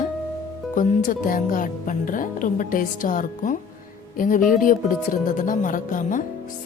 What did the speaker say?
கொஞ்சம் தேங்காய் ஆட் பண்ணுறேன். ரொம்ப டேஸ்ட்டாக இருக்கும். எங்கள் வீடியோ பிடிச்சிருந்ததுன்னா மறக்காமல்.